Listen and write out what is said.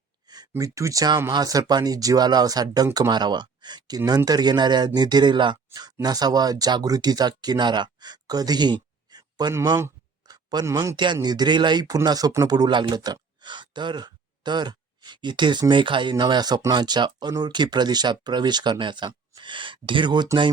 मृत्यूच्या महासर्पाने जीवाला असा डंख मारावा की नंतर येणाऱ्या निद्रेला नसावा जागृतीचा किनारा कधीही. पण मग त्या निद्रेलाही पुन्हा स्वप्न पडू लागलं तर? तर इथेच मेख आहे नव्या स्वप्नाच्या अनोळखी प्रदेशात प्रवेश करण्याचा. धीर होत नाही.